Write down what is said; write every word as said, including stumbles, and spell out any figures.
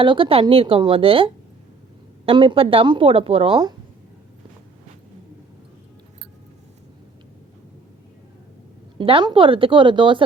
அளவுக்கு தண்ணி இருக்கும்போது நம்ம இப்போ தம் போட போகிறோம். தம் போடுறதுக்கு ஒரு தோசை.